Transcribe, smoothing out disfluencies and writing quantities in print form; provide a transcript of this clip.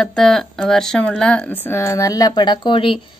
10 വർഷമുള്ള നല്ല പിടക്കോഴി.